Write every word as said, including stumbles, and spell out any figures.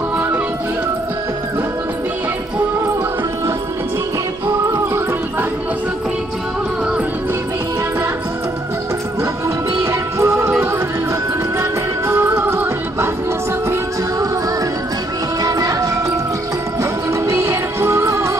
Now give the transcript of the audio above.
আমি কি? নতুন বিয়ের ফুল, নতুন ঝিঙে ফুল, বাঁধলো সখী চুল দিবি আনা। নতুন বিয়ের ফুল, নতুন কানের দুল, বাঁধলো সখী চুল দিবি আনা। নতুন বিয়ের ফুল।